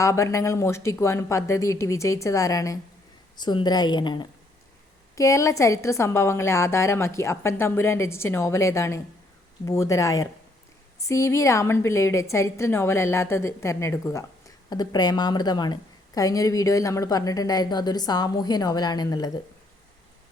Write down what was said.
ആഭരണങ്ങൾ മോഷ്ടിക്കുവാനും പദ്ധതിയിട്ട് വിജയിച്ചതാരാണ്? സുന്ദര അയ്യനാണ്. കേരള ചരിത്ര സംഭവങ്ങളെ ആധാരമാക്കി അപ്പൻ തമ്പുരാൻ രചിച്ച നോവലേതാണ്? ഭൂതരായർ. CV രാമൻപിള്ളയുടെ ചരിത്ര നോവലല്ലാത്തത് തിരഞ്ഞെടുക്കുക. അത് പ്രേമാമൃതമാണ്. കഴിഞ്ഞൊരു വീഡിയോയിൽ നമ്മൾ പറഞ്ഞിട്ടുണ്ടായിരുന്നു അതൊരു സാമൂഹ്യ നോവലാണെന്നുള്ളത്.